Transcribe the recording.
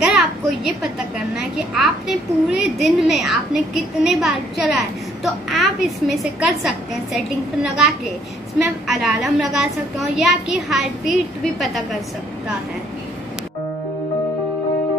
अगर आपको ये पता करना है कि आपने पूरे दिन में आपने कितने बार चला है तो आप इसमें से कर सकते हैं। सेटिंग पर लगा के इसमें आप अलार्म लगा सकते हो या आपकी हार्ट बीट भी पता कर सकता है।